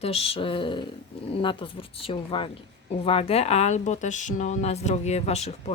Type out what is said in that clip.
Też na to zwróćcie uwagę, albo też no, na zdrowie Waszych.